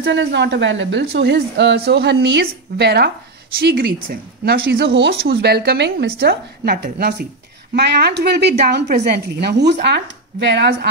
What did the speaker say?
Is not available, so her niece Vera, she greets him. Now she's a host who's welcoming Mr. Nuttel. Now see, my aunt will be down presently. Now whose aunt? Vera's